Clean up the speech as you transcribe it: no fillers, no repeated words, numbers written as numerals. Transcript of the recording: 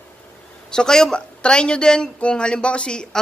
So kayo, try nyo din kung halimbawa si